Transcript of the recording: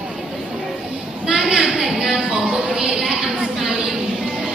หน้างานแต่งงานของโกโบริและอังสุมาลิน